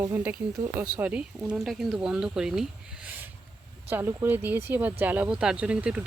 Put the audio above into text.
ওভেনটা কিন্তু, সরি, উনুনটা কিন্তু বন্ধ করিনি, চালু করে দিয়েছি। এবার জ্বালাবো, তার জন্য কিন্তু একটু।